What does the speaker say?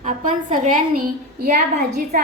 आपण सगळ्यांनी या भाजीचा.